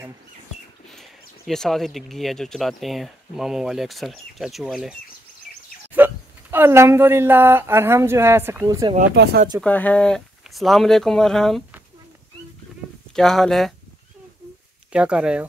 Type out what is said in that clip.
हम ये साथ ही डिग्गी है जो चलाते हैं मामू वाले अक्सर, चाचू वाले। अल्हम्दुलिल्लाह अरहम जो है स्कूल से वापस आ चुका है। अस्सलाम वालेकुम अरहम, क्या हाल है, क्या कर रहे हो?